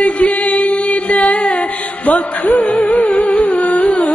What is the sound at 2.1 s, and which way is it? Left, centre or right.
Music, left.